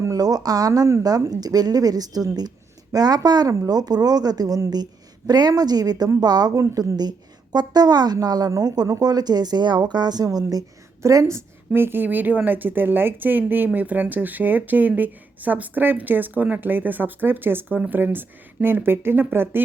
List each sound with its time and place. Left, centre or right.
0.0 s a woman's voice: right
6.6 s a woman's voice: right
7.5 s speech: right
11.0 s speech: right
17.7 s speech: centre
18.0 s speech: right